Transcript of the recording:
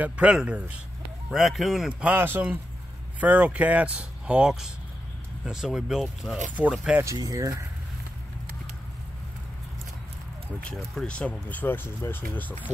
Got predators, raccoon and possum, feral cats, hawks. And so we built Fort Apache here, which pretty simple construction is basically just a